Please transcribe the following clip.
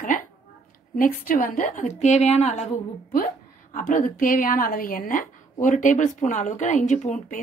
Next வந்து அதுக்கு தேவையான அளவு உப்பு, அப்புறம் அதுக்கு தேவையான அளவு எண்ணெய், 1 டேபிள் ஸ்பூன் அளவுக்கு நான் இஞ்சி பூண்டு பேஸ்ட்.